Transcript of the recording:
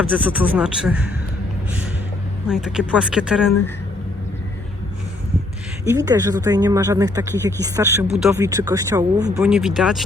Co to znaczy. No i takie płaskie tereny. I widać, że tutaj nie ma żadnych takich jakichś starszych budowli czy kościołów, bo nie widać.